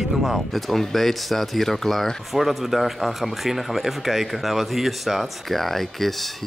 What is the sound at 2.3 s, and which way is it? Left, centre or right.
Speech, centre.